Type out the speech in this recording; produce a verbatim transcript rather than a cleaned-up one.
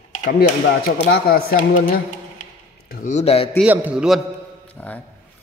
Cắm điện vào cho các bác xem luôn nhé. Thử để tí em thử luôn. Đấy.